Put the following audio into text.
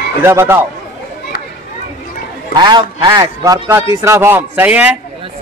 इधर बताओ, have, has, verb का तीसरा फॉर्म सही है?